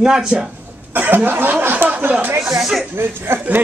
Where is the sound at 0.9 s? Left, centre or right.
Right.